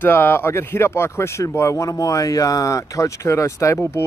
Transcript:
I got hit up by a question by one of my Coach Curto stable